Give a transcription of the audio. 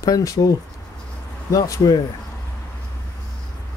Pencil, that's where.